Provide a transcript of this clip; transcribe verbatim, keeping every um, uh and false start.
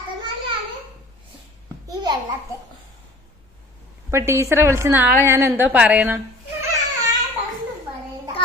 ഈ വെള്ളത്തെ. അപ്പൊ ടീച്ചറെ വിളിച്ച് നാളെ ഞാൻ എന്തോ പറയണം. അതൊന്നും പറയണ്ട.